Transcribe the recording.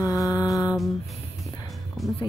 ¿Cómo se